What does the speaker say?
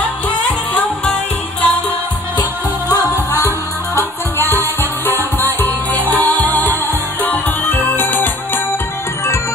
แท้เขาไม่จำยังคือข้อคำของสัญญายังหาไม่เจอ